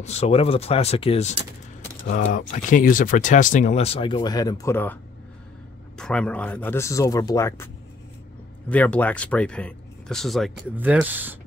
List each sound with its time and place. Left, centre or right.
0.0 s speech: left
2.3 s speech: left; by 4.9 s centre
5.9 s speech: centre